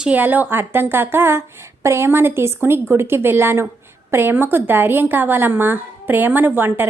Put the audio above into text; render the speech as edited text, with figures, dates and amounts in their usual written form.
చేయాలో అర్థం కాక ప్రేమను తీసుకుని గుడికి వెళ్ళాను. ప్రేమకు ధైర్యం కావాలమ్మా. ప్రేమను ఒంటరి.